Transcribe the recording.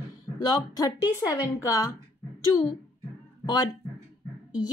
Log 37 का 2 और।